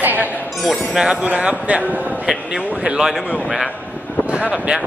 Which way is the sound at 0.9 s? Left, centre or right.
Right.